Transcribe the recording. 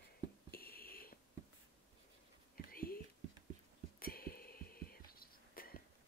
Irriteert.